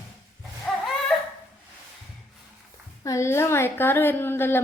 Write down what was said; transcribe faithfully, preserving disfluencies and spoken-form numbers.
നല്ല മഴക്കാറ് വരുന്നുണ്ടല്ലോ.